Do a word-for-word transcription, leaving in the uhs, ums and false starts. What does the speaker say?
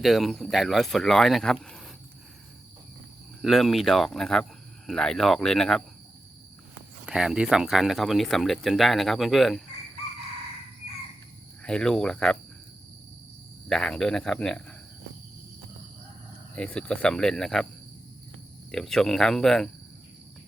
เดิมแดดร้อยฝนร้อยนะครับ เริ่มมีดอกนะครับ หลายดอกเลยนะครับ แถมที่สำคัญนะครับ วันนี้สำเร็จจนได้นะครับ เพื่อนๆ ให้ลูกแล้วครับ ด่างด้วยนะครับ เนี่ย ในสุดก็สำเร็จนะครับ เดี๋ยวชมครับเพื่อน